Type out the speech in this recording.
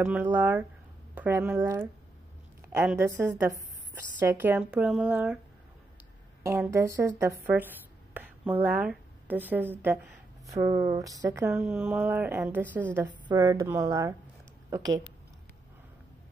Premolar, and this is the second premolar, and this is the first molar, this is the second molar, and this is the third molar. Okay.